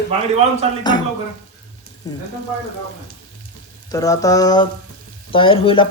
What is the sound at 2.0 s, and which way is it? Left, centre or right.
Speech, centre.